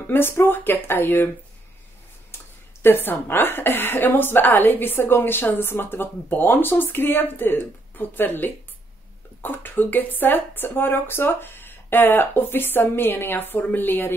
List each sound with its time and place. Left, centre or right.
0.0 s a woman's voice: left
2.3 s a woman's voice: left